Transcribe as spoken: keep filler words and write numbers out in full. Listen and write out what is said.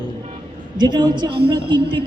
যেটা হচ্ছে আমরা তিনটে।